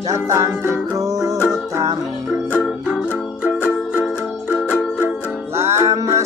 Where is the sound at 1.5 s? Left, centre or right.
Right.